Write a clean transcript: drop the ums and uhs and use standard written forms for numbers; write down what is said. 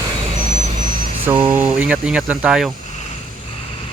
So ingat-ingat lang tayo.